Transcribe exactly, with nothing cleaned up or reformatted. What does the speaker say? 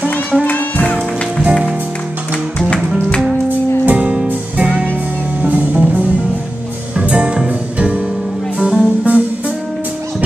(no speech)